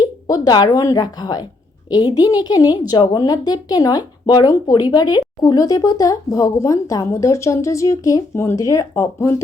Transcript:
ও দারোয়ান রাখা হয়। এই দিন এখানে জগন্নাথ দেবকে নয়, বরং পরিবারের কুলদেবতা ভগবান দামোদর চন্দ্রজিউকে মন্দিরের অভ্যন্তর।